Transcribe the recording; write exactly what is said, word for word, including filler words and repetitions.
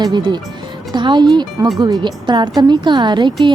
ತಾಯಿ ಮಗುವಿಗೆ ಪ್ರಾಥಮಿಕ ಆರೈಕೆಯ.